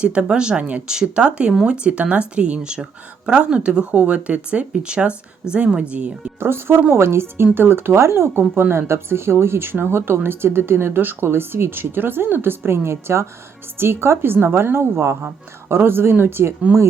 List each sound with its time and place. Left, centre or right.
0.0 s speech: right
6.4 s speech: right
8.3 s speech: right
8.7 s speech: right